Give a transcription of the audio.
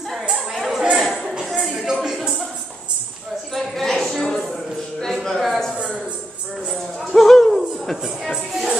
Thank you guys for. Woohoo!